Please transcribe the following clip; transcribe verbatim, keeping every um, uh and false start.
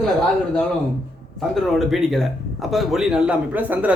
ராகு இருந்தாலும் சந்திரனோட பீடிக்கலை. அப்போ ஒளி நல்ல அமைப்பில் சந்திர.